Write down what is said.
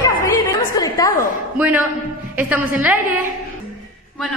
Venid, hemos conectado. Bueno, estamos en el aire. Bueno.